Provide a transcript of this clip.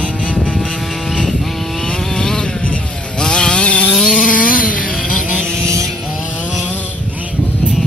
(no speech)